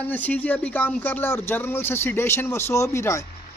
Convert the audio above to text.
Anaesthesia भी काम कर रहा है और जनरल से सिडेशन वो सो भी रहा है।